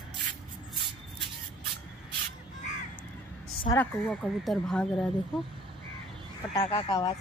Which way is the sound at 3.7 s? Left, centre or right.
Centre.